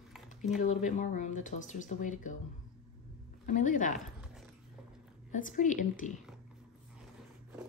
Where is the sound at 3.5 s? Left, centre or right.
Left.